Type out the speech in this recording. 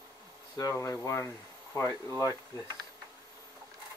It's the only one quite like this.